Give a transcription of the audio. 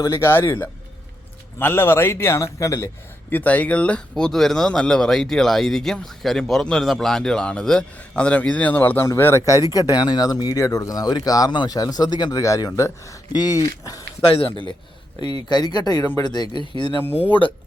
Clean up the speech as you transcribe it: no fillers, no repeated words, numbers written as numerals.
വലിയ കാര്യമില്ല. നല്ല വെറൈറ്റിയാണ്, കണ്ടില്ലേ? ഈ തൈകളിൽ പൂത്ത് വരുന്നത് നല്ല വെറൈറ്റികളായിരിക്കും. കാര്യം പുറത്തുനിന്ന് വരുന്ന പ്ലാന്റുകളാണിത്. അന്നേരം ഇതിനെ ഒന്ന് വളർത്താൻ വേണ്ടി വേറെ കരിക്കട്ടയാണ് ഇതിനകത്ത് മീഡിയമായിട്ട് കൊടുക്കുന്നത്. ഒരു കാരണവശാലും ശ്രദ്ധിക്കേണ്ട ഒരു കാര്യമുണ്ട്. ഇത് കണ്ടില്ലേ, ഈ കരിക്കട്ട ഇടുമ്പോഴത്തേക്ക് ഇതിനെ മൂട്